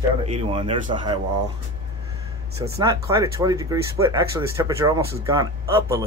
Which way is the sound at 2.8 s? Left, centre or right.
Centre.